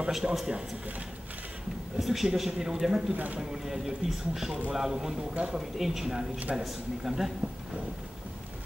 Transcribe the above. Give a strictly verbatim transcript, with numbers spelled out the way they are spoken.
Este azt játsszuk el. Szükség esetére ugye meg tudnám tanulni egy tíz-húsz sorból álló mondókát, amit én csinálnék, és beleszúrnék, nem de?